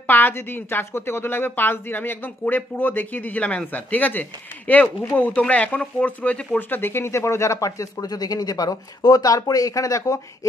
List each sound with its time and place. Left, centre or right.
0.0 s a woman's voice: left
6.8 s speech: left